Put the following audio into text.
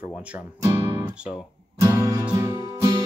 For one strum. So 1, 2, 3.